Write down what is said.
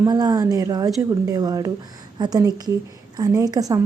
తిరుమల అనే రాజు ఉండేవాడు. అతనికి అనేక.